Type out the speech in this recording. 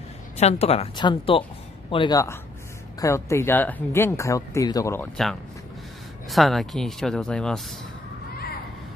ちゃんとかな、ちゃんと、俺が通っていた、現通っているところ、じゃん。サウナ錦糸町でございます。